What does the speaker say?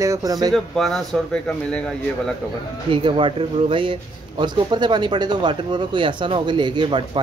सिर्फ 1200 रुपये का मिलेगा ये वाला कवर। ठीक है, वाटर प्रूफ है ये। और उसके ऊपर से पानी पड़े तो वाटर प्रूफ, कोई ऐसा ना हो कि लेके।